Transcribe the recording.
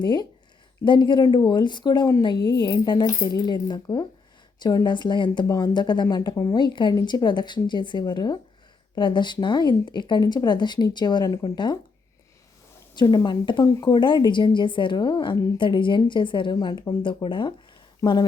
దానికి రెండు హోల్స్ కూడా ఉన్నాయి, ఏంటన్నది తెలియలేదు నాకు. చూడండి అసలు ఎంత బాగుందో కదా మంటపము. ఇక్కడి నుంచి ప్రదక్షిణ చేసేవారు, ప్రదర్శన ఇక్కడ నుంచి ప్రదర్శన ఇచ్చేవారు అనుకుంటా. చూడండి మంటపం కూడా డిజైన్ చేశారు, అంత డిజైన్ చేశారు మంటపంతో కూడా. మనం.